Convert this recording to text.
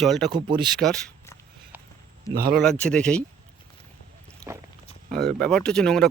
জলটা খুব পরিষ্কার, ভালো লাগছে দেখেই। আর ব্যাপারটা হচ্ছে নোংরা।